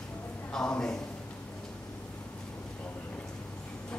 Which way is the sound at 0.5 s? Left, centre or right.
Centre.